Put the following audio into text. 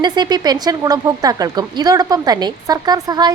NSAP pension ഗുണഭോക്താക്കൾക്കും ഇതോടൊപ്പം തന്നെ സർക്കാർ സഹായ